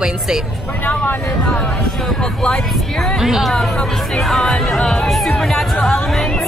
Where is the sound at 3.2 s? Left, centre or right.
Centre.